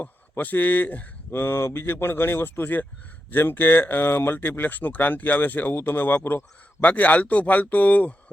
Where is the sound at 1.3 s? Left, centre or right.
Left.